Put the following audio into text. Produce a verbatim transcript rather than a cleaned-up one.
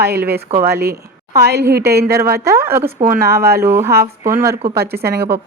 Oil వేసుకోవాలి. Oil heat అయిన తర్వాత ఒక స్పూన్ ఆవాలు, హాఫ్ స్పూన్ వరకు పచ్చిశనగపప్పు.